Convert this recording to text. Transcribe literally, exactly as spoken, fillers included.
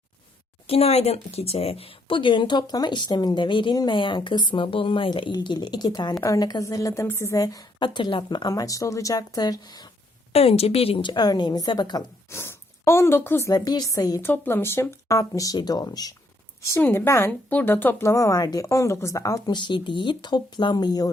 Günaydın iki C. Bugün toplama işleminde verilmeyen kısmı bulmayla ilgili iki tane örnek hazırladım size. Hatırlatma amaçlı olacaktır. Önce birinci örneğimize bakalım. on dokuz ile bir sayıyı toplamışım, altmış yedi olmuş. Şimdi ben burada toplama var diye on dokuz ile altmış yediyi toplamıyorum.